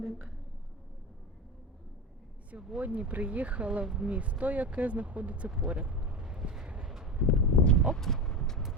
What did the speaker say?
Сьогодні приїхала в місто, яке знаходиться поряд. Оп.